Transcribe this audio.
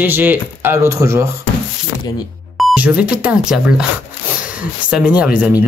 GG à l'autre joueur qui a gagné. Je vais péter un câble. Ça m'énerve les amis.